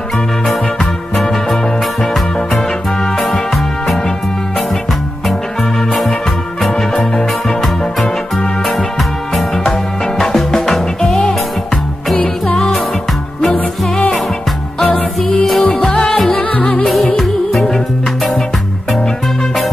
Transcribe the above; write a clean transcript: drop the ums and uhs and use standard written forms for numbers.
Every cloud must have a silver lining.